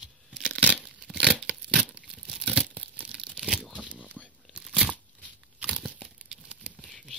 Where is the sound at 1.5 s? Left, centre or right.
Right.